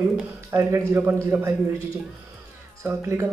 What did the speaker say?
You, I will get 0.05 USDT. So click on.